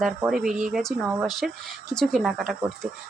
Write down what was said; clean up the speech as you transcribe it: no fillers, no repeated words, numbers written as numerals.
তারপরে বেরিয়ে গেছি নববর্ষের কিছু কেনাকাটা করতে।